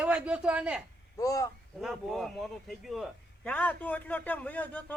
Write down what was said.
લેવા ગયો છો આને તો. ના, બહુ મોડું થઈ ગયું. ક્યાં તું એટલો ટાઈમ વયો જતો?